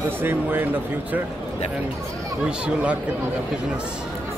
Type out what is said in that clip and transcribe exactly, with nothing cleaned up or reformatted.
The same way in the future. And wish you luck in the business.